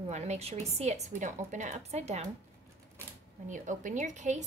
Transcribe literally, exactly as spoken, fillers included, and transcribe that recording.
We want to make sure we see it so we don't open it upside down. When you open your case,